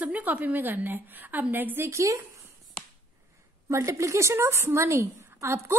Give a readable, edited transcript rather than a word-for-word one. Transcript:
अपने कॉपी में करना है। अब नेक्स्ट देखिए, multiplication of money. आपको।